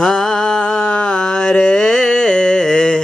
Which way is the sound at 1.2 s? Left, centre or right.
Left.